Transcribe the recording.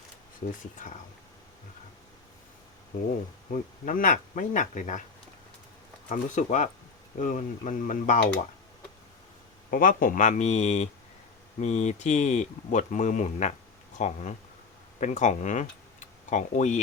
ซื้อสีขาว นะครับ โอ้น้ำหนักไม่หนักเลยนะ ความรู้สึกว่า เออมันเบาอ่ะ เพราะว่าผมมามีที่บดมือหมุนอะของ เป็นของ OEM.